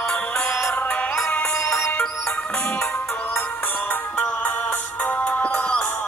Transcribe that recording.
Lereng ning gubuk asmara.